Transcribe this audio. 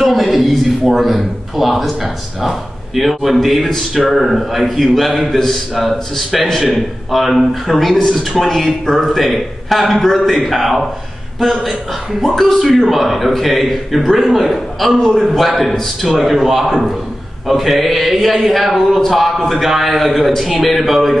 Don't make it easy for him and pull off this kind of stuff. You know, when David Stern, like, he levied this suspension on Arenas' 28th birthday. Happy birthday, pal. But like, what goes through your mind, okay? You're bringing, like, unloaded weapons to, like, your locker room, okay? Yeah, you have a little talk with a guy, like a teammate about, like,